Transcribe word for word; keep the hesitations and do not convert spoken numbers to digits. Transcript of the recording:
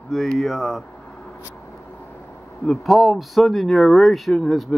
The, uh, the Palm Sunday narration has been